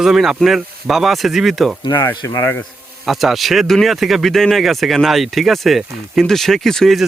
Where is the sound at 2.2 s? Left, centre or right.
Left.